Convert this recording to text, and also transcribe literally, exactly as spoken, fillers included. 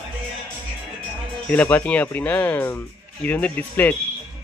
இதில் பார்த்தீங்க அப்படின்னா இது வந்து டிஸ்பிளே.